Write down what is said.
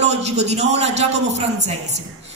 Archeologico di Nola Giacomo Franzese.